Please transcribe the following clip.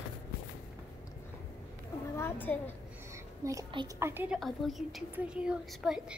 I'm about to, like, I did other YouTube videos, but